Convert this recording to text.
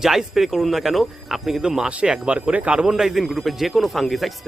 যাই স্প্রে করুন না কেন, আপনি কিন্তু মাসে একবার করে কার্বনডাইজিম গ্রুপের যে কোনো ফাঙ্গিসাইড।